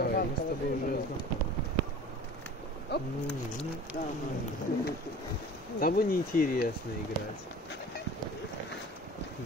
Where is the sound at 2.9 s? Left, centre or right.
Left.